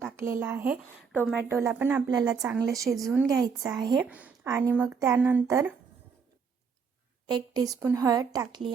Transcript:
टाकलेला आहे. टोमॅटोला पण आपल्याला चांगलं शिजवून घ्यायचं आहे आणि मग त्यानंतर 1 टीस्पून हळद टाकली.